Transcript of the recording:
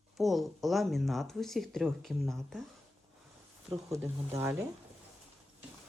Пол ламінат в усіх трьох кімнатах. Проходимо далі.